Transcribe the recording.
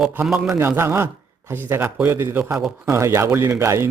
밥 먹는 영상은 다시 제가 보여드리도록 하고 약 올리는 거 아닌.